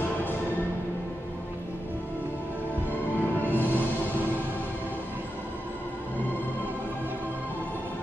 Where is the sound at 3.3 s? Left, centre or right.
Left.